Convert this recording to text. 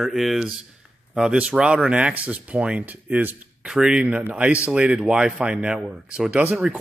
Is this router and access point is creating an isolated Wi-Fi network. So it doesn't require